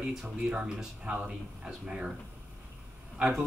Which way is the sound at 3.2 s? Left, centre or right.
Centre.